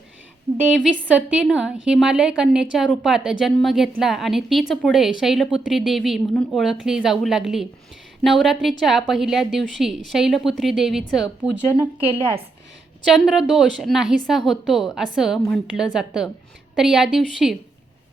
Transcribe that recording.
देवी सतीनं हिमालय कन्येच्या रूपात जन्म घेतला आणि तीच पुढे शैलपुत्री देवी म्हणून ओळखली जाऊ लागली. नवरात्रीच्या पहिल्या दिवशी शैलपुत्री देवीचं पूजन केल्यास चंद्रदोष नाहीसा होतो असं म्हटलं जातं. तर या दिवशी.